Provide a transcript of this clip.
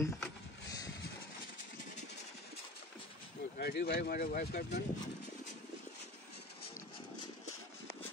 भाई हमारे vice captain.